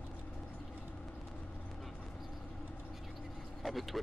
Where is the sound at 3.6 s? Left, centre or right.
Centre.